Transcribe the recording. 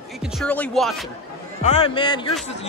You can surely watch them. All right, man,